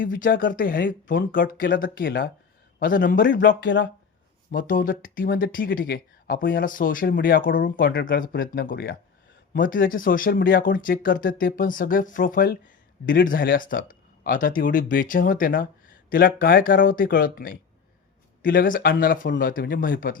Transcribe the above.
ती विचार करते, ह्याने फोन कट केला तर केला, माझा नंबरही ब्लॉक केला. मग तो म्हणतो, ती म्हणते, ठीक आहे ठीक आहे, आपण याला सोशल मीडिया अकाउंटवरून कॉन्टॅक्ट करायचा प्रयत्न करूया. मग ती त्याचे social media account check करते, ते पण सगळे प्रोफाईल डिलीट झाले असतात. आता ती एवढी बेचैन होते ना, तिला काय करावं ते कळत नाही. ती लगेच अण्णाला फोन लावते, म्हणजे महिपतला.